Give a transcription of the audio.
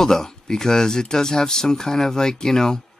Though, because it does have some kind of like, you know,